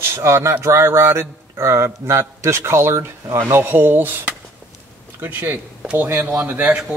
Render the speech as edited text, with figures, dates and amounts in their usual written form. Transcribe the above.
Not dry rotted, not discolored, no holes. Good shape. Pull handle on the dashboard.